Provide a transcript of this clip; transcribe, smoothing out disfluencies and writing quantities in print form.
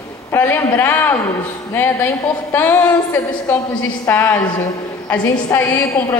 Para lembrá-los, né, da importância dos campos de estágio. A gente está aí com um